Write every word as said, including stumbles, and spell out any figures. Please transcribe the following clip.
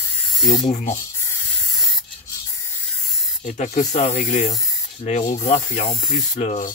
et au mouvement. Et t'as que ça à régler, hein. L'aérographe, il y a en plus le,